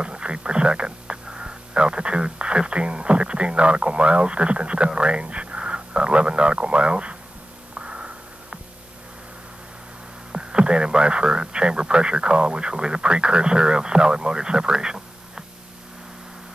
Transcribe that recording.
Feet per second. Altitude 15, 16 nautical miles, distance downrange 11 nautical miles. Standing by for a chamber pressure call, which will be the precursor of solid motor separation.